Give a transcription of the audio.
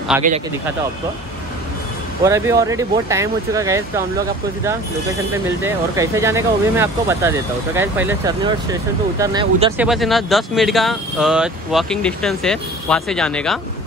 आगे जाके दिखाता हूँ आपको। और अभी ऑलरेडी बहुत टाइम हो चुका है गाइस, तो हम लोग आपको सीधा लोकेशन पे मिलते हैं और कैसे जाने का वो भी मैं आपको बता देता हूँ। तो गाइस पहले चर्नी रोड स्टेशन पे उतरना है, उधर से बस है ना 10 मिनट का वॉकिंग डिस्टेंस है वहाँ से जाने का।